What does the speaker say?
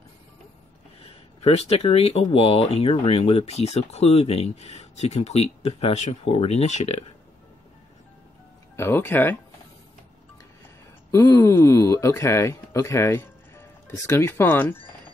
First, decorate a wall in your room with a piece of clothing to complete the Fashion Forward initiative. Okay. Ooh, okay, okay. This is going to be fun.